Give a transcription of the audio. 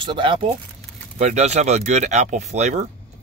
Of apple, but it does have a good apple flavor.